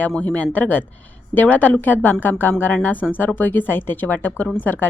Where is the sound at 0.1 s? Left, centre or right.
Centre.